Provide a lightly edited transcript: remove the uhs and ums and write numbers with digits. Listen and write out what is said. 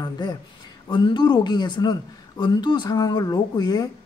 하는데 undo logging에서는 undo 상황을 로그에.